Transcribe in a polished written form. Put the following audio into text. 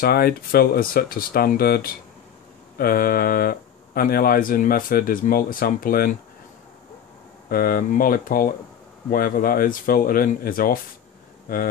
Side, filter set to standard. Anti-aliasing method is multi-sampling. Molypol, whatever that is, filtering is off.